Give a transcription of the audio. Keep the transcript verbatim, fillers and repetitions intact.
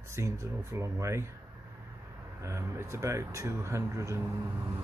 Seems an awful long way. Um, it's about two hundred and